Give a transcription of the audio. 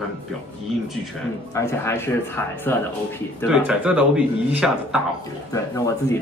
表一应俱全。嗯，而且还是彩色的 OP，对吧？对，彩色的 OP 一下子大火。对，那我自己。